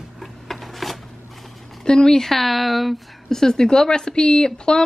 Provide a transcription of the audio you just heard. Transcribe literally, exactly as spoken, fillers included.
Then we have, this is the Glow Recipe Plum.